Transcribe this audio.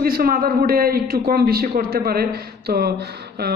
কিছু মাদারবোর্ডে একটু কম বেশি করতে পারে। তো।